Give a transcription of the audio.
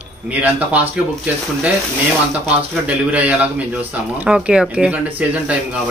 మీరు ఎంత ఫాస్ట్ గా బుక్ చేసుకుంటే మేము అంత ఫాస్ట్ గా డెలివరీ అయ్యేలాగా మేము చూస్తాము. ఓకే ఓకే ఎందుకంటే సీజన్ టైం కాబట్టి.